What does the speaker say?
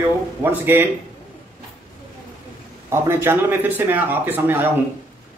Once again अपने channel में फिर से मैं आपके सामने आया हूं।